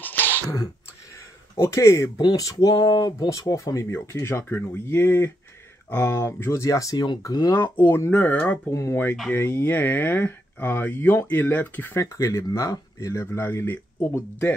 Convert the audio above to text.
Ok, bonswa, bonswa fanmi m yo. Ki jan ke nou ye? Jodi a se yon gran onè pou mwen genyen yon elèv ki fenk rele m nan. Elèv la rele Odette.